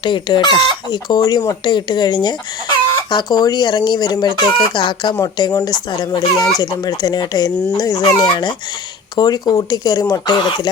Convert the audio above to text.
മുട്ടയിട്ട് കേട്ടോ. ഈ കോഴി മുട്ടയിട്ട് കഴിഞ്ഞ് ആ കോഴി ഇറങ്ങി വരുമ്പോഴത്തേക്ക് കാക്ക മുട്ടയും കൊണ്ട് സ്ഥലം വിടും. ഞാൻ ചെല്ലുമ്പോഴത്തേന് കേട്ടോ. എന്നും ഇത് തന്നെയാണ്. കോഴി കൂട്ടിക്കയറി മുട്ടയിടത്തില്ല.